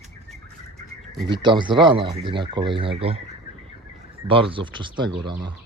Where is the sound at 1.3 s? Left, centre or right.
Centre.